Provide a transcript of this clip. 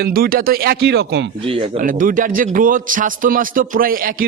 দুইটা তো একই রকম, মানে দুইটার যে গ্রোথ, স্বাস্থ্য মাস্ত পুরাই একই।